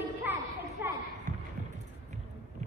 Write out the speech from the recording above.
Take pen, take pen.